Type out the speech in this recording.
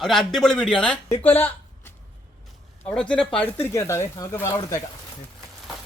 ഒരു അടിപൊളി വീഡിയോ ആണ്. ഈ കൊല അവിടെ വെച്ച് തന്നെ പഴുത്തിരിക്കട്ടെ, അതെ നമുക്ക് വിളവെടുത്തേക്കാം.